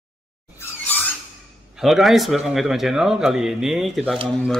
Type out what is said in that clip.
Halo guys, welcome back to my channel. Kali ini kita akan